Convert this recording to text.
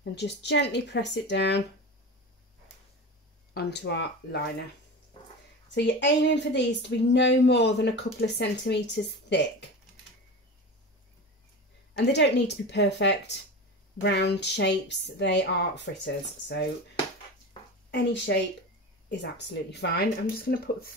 And just gently press it down onto our liner. So you're aiming for these to be no more than a couple of centimetres thick. And they don't need to be perfect round shapes, they are fritters, so any shape is absolutely fine. I'm just going to put